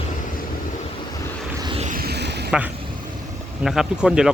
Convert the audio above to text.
ไป นะครับ ทุกคนเดี๋ยวเรา